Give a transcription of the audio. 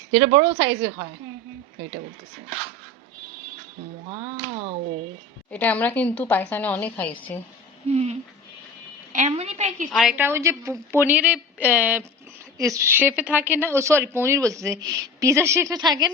যেটা বড় সাইজে হয়, এটা বলতেছি। ওয়াও, এটা আমরা কিন্তু পাকিস্তানে অনেক খাইছি। এমনই প্যাকেট। আর একটা ওই যে পনিরে শেপে থাকে না, ও সরি পনির বলছি, পিজা শেপে থাকে।